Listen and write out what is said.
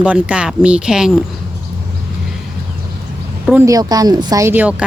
บอนกาบมีแข้ง รุ่นเดียวกันไซส์เดียวกัน